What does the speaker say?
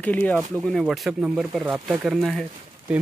के लिए आप लोगों ने व्हाट्सएप नंबर पर राब्ता करना है।